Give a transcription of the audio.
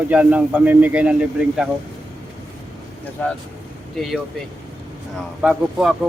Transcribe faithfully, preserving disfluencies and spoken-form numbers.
Dyan ng pamimigay ng libreng taho sa T U P. Oo. Bago po ako.